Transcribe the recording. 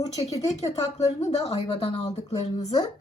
Bu çekirdek yataklarını da ayvadan aldıklarınızı.